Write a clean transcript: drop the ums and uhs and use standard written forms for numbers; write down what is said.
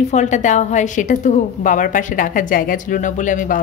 ফলটা দেওয়া হয় সেটা তো বাবার পাশে রাখার জায়গা ছিল না বলে আমি বাবার